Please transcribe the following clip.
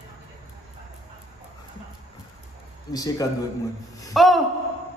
Niche kat dwèt mwen. Oh!